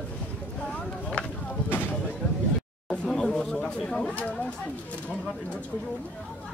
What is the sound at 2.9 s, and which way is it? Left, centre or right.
Speech, centre.